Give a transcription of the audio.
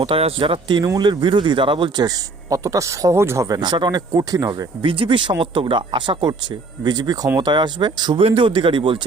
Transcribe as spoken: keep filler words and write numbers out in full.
ক্ষমতায় আস যারা তৃণমূলের বিরোধী তারা বলছে অতটা সহজ হবে না, সেটা অনেক কঠিন হবে। বিজেপির সমর্থকরা আশা করছে বিজেপি ক্ষমতায় আসবে। শুভেন্দু অধিকারী বলছে।